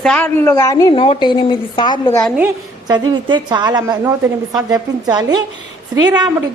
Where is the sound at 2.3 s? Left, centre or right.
Centre.